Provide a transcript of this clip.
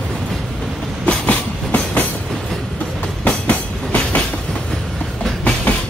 (no speech)